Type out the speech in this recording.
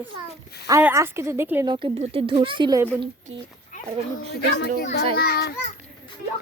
আর আজকে তো দেখলেন ওকে ভূতে ধরছিল এবং কি আর অনেক ভূত ছিল। বাই।